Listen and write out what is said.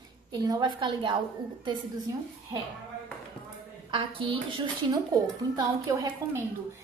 Ele não vai ficar legal o tecidozinho reto. Aqui, justinho no corpo. Então, o que eu recomendo?